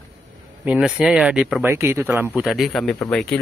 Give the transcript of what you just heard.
Minusnya ya diperbaiki itu lampu tadi kami perbaiki.